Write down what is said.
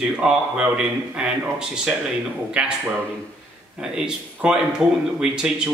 Do arc welding and oxyacetylene or gas welding. It's quite important that we teach